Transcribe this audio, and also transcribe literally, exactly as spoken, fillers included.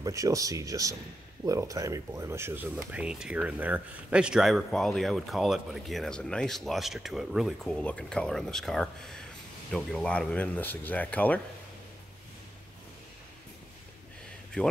But you'll see just some little tiny blemishes in the paint here and there. Nice driver quality, I would call it, but again, has a nice luster to it. Really cool looking color in this car. Don't get a lot of them in this exact color. If you want